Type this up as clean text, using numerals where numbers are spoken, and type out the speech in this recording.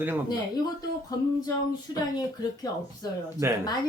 드린 겁니다. 네, 이것도 검정 수량이 그렇게 없어요. 네. 많이.